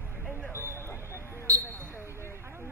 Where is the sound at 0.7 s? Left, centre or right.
Left.